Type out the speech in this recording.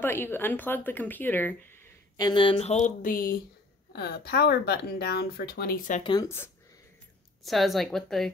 About you unplug the computer and then hold the power button down for 20 seconds. So I was like, with the